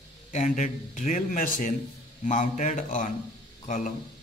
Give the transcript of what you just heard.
and a drill machine mounted on column.